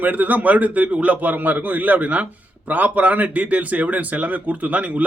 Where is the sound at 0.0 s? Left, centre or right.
Right.